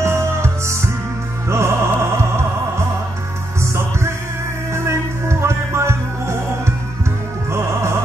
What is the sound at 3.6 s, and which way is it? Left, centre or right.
Music, right.